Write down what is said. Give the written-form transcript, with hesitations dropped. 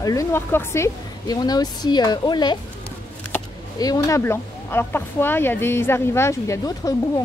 Le noir corsé et on a aussi au lait et on a blanc. Alors parfois il y a des arrivages où il y a d'autres goûts.